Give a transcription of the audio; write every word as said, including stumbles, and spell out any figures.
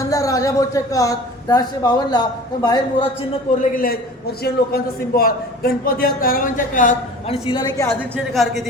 बांधला राजाभोजच्या काळात दहाशे बावन्नला, तर बाहेर मोरा चिन्ह कोरले गेले आहेत, पर्शियन लोकांचं सिम्बॉल. गणपती हा ताराबाईंच्या काळात आणि शिलालेख आदिलशाच्या कारकिर्दी.